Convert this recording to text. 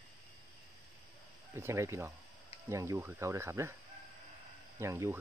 เป็นจั่งใดพี่น้อง ยังอยู่คือเก่าเด้อครับเด้อ ยังอยู่คือ